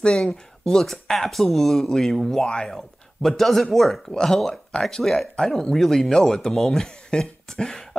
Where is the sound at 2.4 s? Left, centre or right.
Centre.